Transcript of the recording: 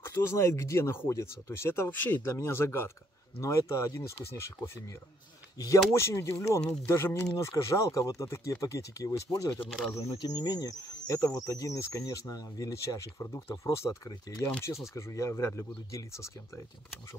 Кто знает, где находится. То есть это вообще для меня загадка. Но это один из вкуснейших кофе мира. Я очень удивлен, ну даже мне немножко жалко вот на такие пакетики его использовать одноразовые, но тем не менее, это вот один из, конечно, величайших продуктов, просто открытие. Я вам честно скажу, я вряд ли буду делиться с кем-то этим, потому что